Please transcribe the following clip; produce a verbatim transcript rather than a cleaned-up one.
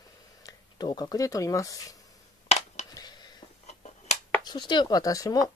同角で取ります。そして私も。